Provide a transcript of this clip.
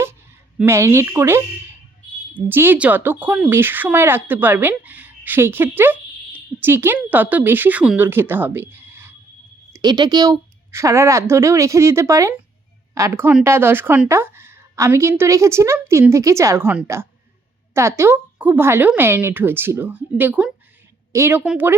Marinate করে যে যতক্ষণ বেশি সময় রাখতে পারবেন সেই ক্ষেত্রে চিকেন তত বেশি সুন্দর খেতে হবে। এটাকেও সারা রাত ধরেও রেখে দিতে পারেন, 8 ঘন্টা 10 ঘন্টা। আমি কিন্তু রেখেছিলাম 3 থেকে 4 ঘন্টা, তাতেও খুব ভালো ম্যারিনেট হয়েছিল। দেখুন, এইরকম করে।